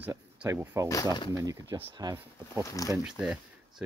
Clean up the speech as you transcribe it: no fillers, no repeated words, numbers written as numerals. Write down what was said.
That table folds up and then you could just have a potting bench there. So